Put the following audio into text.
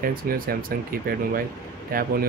Friends, in your Samsung keypad mobile, tap on your